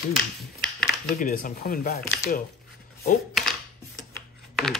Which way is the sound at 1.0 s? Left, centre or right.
Left.